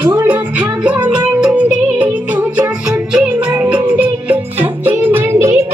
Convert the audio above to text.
थोड़ा था घमंडी पहुंचा सब्जी मंडी, सब्जी मंडी।